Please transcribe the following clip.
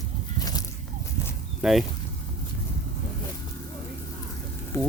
ไหน